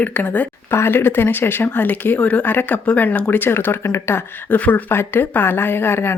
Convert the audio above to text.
എടുക്കുന്നത്. പാലെടുത്തതിന് ശേഷം അതിലേക്ക് ഒരു അര കപ്പ് വെള്ളം കൂടി ചേർത്ത് കൊടുക്കുന്നുണ്ട് കേട്ടോ. അത് ഫുൾ ഫാറ്റ് പാലായ കാരണമാണ്.